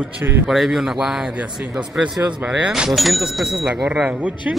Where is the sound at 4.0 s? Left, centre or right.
Centre.